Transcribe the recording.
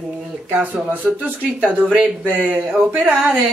Nel caso la sottoscritta dovrebbe operare.